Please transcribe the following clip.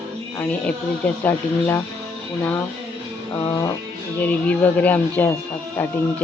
आणि एप्रिलच्या स्टार्टिंगला पुन्हा म्हणजे रिव्ह्यू वगैरे आमचे असतात स्टार्टिंगचे.